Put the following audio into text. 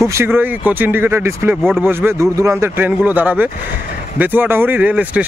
খুব শীঘ্রই coach indicator display board বসবে, দূর দূরান্তের ট্রেনগুলো দাঁড়াবে বেথুয়াডহরি রেল স্টেশন।